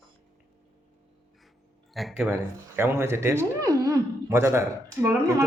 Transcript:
একেবারে কেমন হয়েছে টেস্ট? মজাদার। বললাম না।